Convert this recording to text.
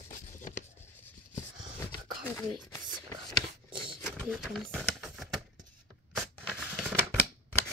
A card reads, a card deck. Wait, let me see.